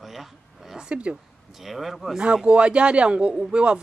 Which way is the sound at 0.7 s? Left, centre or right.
Centre.